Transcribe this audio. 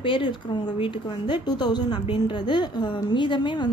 பேர் இருக்கிறவங்க வீட்டுக்கு வந்து 2000 அப்படின்றது மீதமே வந்து.